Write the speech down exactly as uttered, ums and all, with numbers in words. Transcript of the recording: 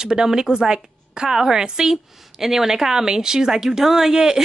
But Dominique was like, call her and see. And then when they called me, she was like, you done yet?